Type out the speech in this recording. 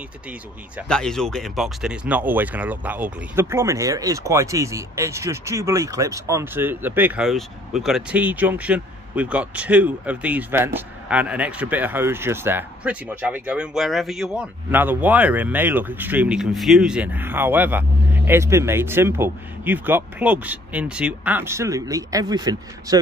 The diesel heater. That is all getting boxed and it's not always going to look that ugly. The plumbing here is quite easy. It's just Jubilee clips onto the big hose. We've got a T-junction, we've got two of these vents and an extra bit of hose just there. Pretty much have it going wherever you want. Now the wiring may look extremely confusing, however, it's been made simple. You've got plugs into absolutely everything. So